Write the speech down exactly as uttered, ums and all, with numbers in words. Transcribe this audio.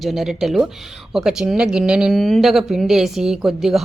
జొన్న రొట్టెలు. ఒక చిన్న గిన్నె నిండగా పిండేసి కొద్దిగా.